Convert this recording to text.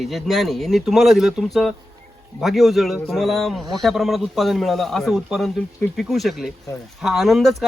जे ज्ञान आहे यांनी तुम्हाला दिलं, तुमचं भाग्य उजळलं, तुम्हाला मोठ्या प्रमाणात उत्पादन मिळालं, असं उत्पादन तुम्ही पिकवू शकले. हा आनंदच.